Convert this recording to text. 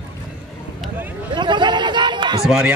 इस बार।